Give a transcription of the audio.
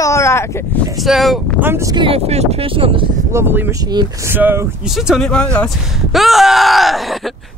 Alright, okay. So, I'm just going to go first person on this lovely machine. So, you sit on it like that. Ah!